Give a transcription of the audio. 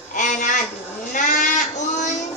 And I do not want.